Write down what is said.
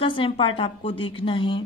का same part आपको देखना है।